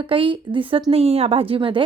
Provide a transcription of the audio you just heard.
काही दिसत नाही या भाजीमध्ये.